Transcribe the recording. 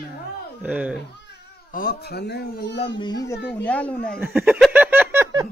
और खाने वाला मैं ही जदों उन्याल उनाई।